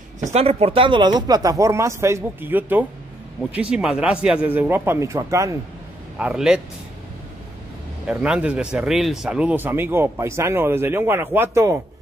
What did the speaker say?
Se están reportando las dos plataformas, Facebook y YouTube. Muchísimas gracias desde Europa, Michoacán. Arlet Hernández Becerril, saludos amigo paisano desde León, Guanajuato.